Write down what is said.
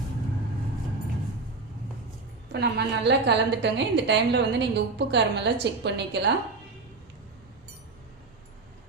இப்போ நம்ம நல்லா கலந்துட்டோங்க. இந்த டைமில் வந்து நீங்கள் உப்பு காரமெல்லாம் செக் பண்ணிக்கலாம்.